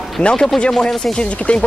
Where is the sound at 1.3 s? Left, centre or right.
Left.